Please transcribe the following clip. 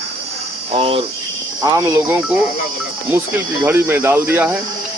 और आम लोगों को मुश्किल की घड़ी में डाल दिया है।